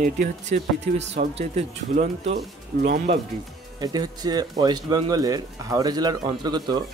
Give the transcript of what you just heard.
এটি হচ্ছে পৃথিবীর সবচাইতে ঝুলন্ত লম্বা ব্রিজ। এটি হচ্ছে ওয়েস্ট বেঙ্গলের হাওড়া জেলার অন্তর্গত।